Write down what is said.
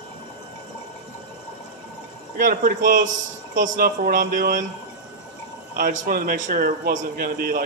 I got it pretty close, close enough for what I'm doing. I just wanted to make sure it wasn't going to be